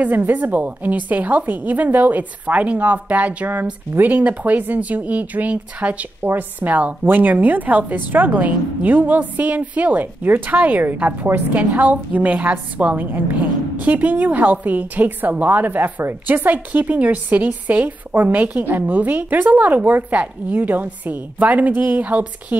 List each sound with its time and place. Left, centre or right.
0.0 s speech: right